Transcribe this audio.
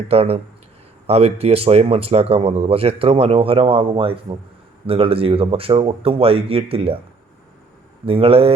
ാണ് ആ വ്യക്തിയെ സ്വയം മനസ്സിലാക്കാൻ വന്നത്. പക്ഷെ എത്ര മനോഹരമാകുമായിരുന്നു നിങ്ങളുടെ ജീവിതം. പക്ഷെ ഒട്ടും വൈകിയിട്ടില്ല. നിങ്ങളെ.